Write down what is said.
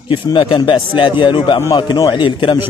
كيف ما كان باع السلعة ديالو، باع ماكنو عليه الكرام.